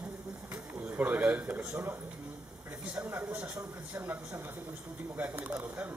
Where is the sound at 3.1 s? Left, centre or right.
Right.